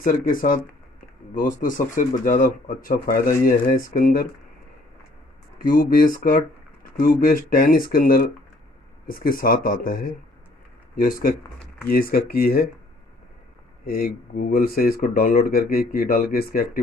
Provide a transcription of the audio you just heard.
Mixer के साथ दोस्तों सबसे ज़्यादा अच्छा फ़ायदा ये है, इसके अंदर क्यूबेस 10 इसके अंदर इसके साथ आता है। जो इसका की है, एक गूगल से इसको डाउनलोड करके की डाल के इसके एक्टिव।